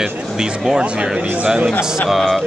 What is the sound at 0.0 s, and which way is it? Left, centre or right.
Speech, centre.